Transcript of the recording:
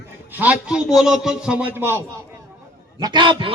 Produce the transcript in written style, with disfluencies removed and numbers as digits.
સાચું બોલો તો જ સમાજમાં આવો. નકા.